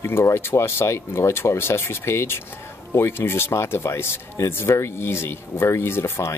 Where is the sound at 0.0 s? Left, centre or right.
Left.